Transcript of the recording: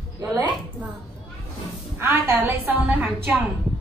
យល់ទេ? បាទ។ ឲ្យតែលេខ0នៅខាងចុង។